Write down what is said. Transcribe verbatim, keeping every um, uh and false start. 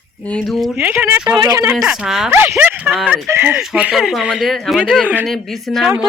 ইঁদুর, এখানে একটা, ওইখানে সব রকমের একটা। সাপ। আর খুব সতর্ক আমাদের আমাদের এখানে বিছানার।